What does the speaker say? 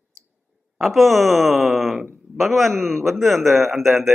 அப்போ பகவான் வந்து அந்த அந்த அந்த.